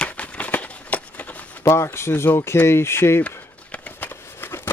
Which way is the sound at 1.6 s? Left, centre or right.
Left.